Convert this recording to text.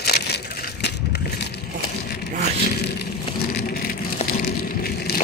Right.